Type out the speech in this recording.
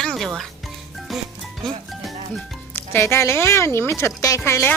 งอยู่อะ ใจได้แล้วนี่ไม่สนใจใครแล้ว